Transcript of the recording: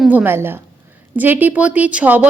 কুম্ভমেলা, যেটি প্রতি 6।